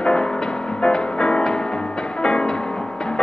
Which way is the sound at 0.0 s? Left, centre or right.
Centre.